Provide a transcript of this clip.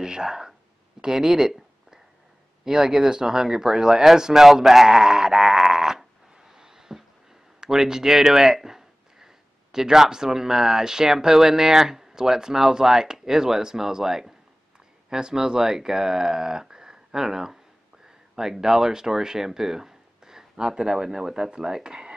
You can't eat it. You like give this to a hungry person, like, it smells bad. Ah. What did you do to it? Did you drop some shampoo in there? That's what it smells like. It is what it smells like. Kind of smells like, I don't know, like dollar store shampoo. Not that I would know what that's like.